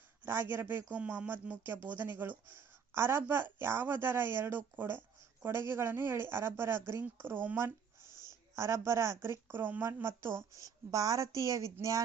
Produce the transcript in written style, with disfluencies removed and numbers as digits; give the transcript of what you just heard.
ರಾಗಿರಬೇಕು. ಮೊಹಮ್ಮದ್ ಮುಖ್ಯ ಬೋಧನೆಗಳು. ಅರಬ ಯಾವುದರ ಎರಡು ಕೊಡುಗೆಗಳನ್ನು ಹೇಳಿ. ಅರಬ್ಬರ, ಗ್ರೀಕ್, ರೋಮನ್ ಮತ್ತು ಭಾರತೀಯ ವಿಜ್ಞಾನ.